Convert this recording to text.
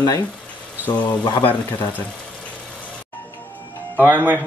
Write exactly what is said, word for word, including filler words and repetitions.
እዩ። So ብሓባር ንከታተል። Alright.